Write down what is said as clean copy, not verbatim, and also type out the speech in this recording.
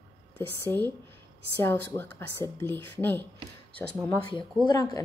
te sê, selfs ook asseblief, nê. So as mamma vir jou koeldrank.